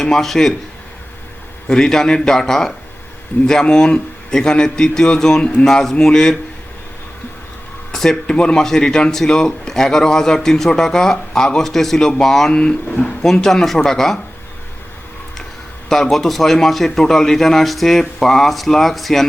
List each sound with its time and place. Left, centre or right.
0.0 s a man's voice: centre
1.6 s a man's voice: centre
7.9 s a man's voice: centre
8.3 s a man's voice: centre
15.9 s a man's voice: centre